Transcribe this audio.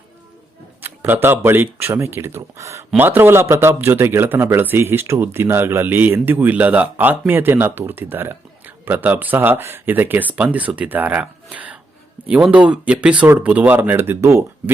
ಪ್ರತಾಪ್ ಬಳಿ ಕ್ಷಮೆ ಕೇಳಿದರು. ಮಾತ್ರವಲ್ಲ, ಪ್ರತಾಪ್ ಜೊತೆ ಗೆಳೆತನ ಬೆಳೆಸಿ ಇಷ್ಟು ದಿನಗಳಲ್ಲಿ ಎಂದಿಗೂ ಇಲ್ಲದ ಆತ್ಮೀಯತೆಯನ್ನ ತೋರುತ್ತಿದ್ದಾರೆ. ಪ್ರತಾಪ್ ಸಹ ಇದಕ್ಕೆ ಸ್ಪಂದಿಸುತ್ತಿದ್ದಾರೆ. ಈ ಒಂದು ಎಪಿಸೋಡ್ ಬುಧವಾರ ನಡೆದಿದ್ದು.